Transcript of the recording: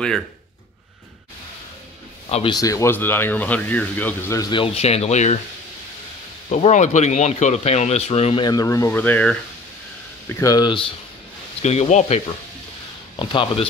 Obviously it was the dining room 100 years ago because there's the old chandelier. But we're only putting one coat of paint on this room and the room over there because it's going to get wallpaper on top of this.